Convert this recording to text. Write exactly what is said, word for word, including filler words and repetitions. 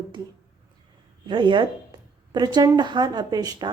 होती. रयत प्रचंड हाल अपेष्टा.